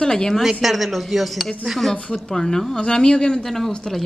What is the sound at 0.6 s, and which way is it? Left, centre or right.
Speech, centre.